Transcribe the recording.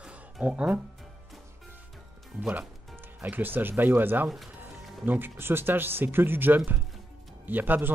En 1. Voilà. Avec le stage Biohazard. Donc ce stage, c'est que du jump. Il n'y a pas besoin.